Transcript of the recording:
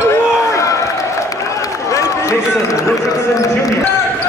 Jason Richardson Jr.